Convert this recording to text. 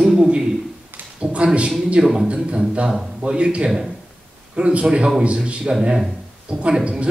중국이 북한을 식민지로 만든다 뭐 이렇게 그런 소리 하고 있을 시간에 북한의 풍선.